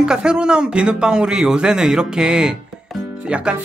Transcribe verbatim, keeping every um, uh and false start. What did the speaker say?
그러니까 새로 나온 비눗방울이 요새는 이렇게 약간.